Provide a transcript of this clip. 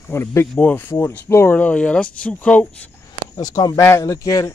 On the big boy Ford Explorer though, yeah, that's two coats. Let's come back and look at it.